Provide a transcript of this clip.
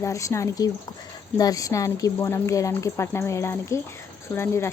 దర్శనానికి బోనం చేయడానికి, పట్నం వేయడానికి. చూడండి.